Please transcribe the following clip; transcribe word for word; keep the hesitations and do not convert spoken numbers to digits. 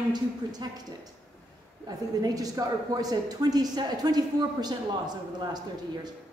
To protect it. I think the NatureScot report said twenty-four percent loss over the last thirty years.